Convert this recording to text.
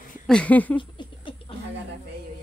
Agarra feo.